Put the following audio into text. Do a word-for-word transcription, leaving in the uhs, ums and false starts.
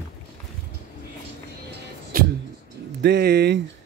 Today.